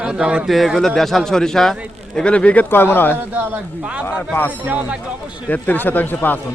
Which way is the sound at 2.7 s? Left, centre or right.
Left.